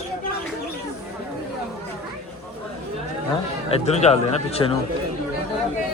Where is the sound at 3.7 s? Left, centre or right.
Left.